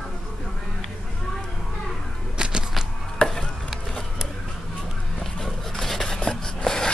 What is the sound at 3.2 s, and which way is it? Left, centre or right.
Stir, left.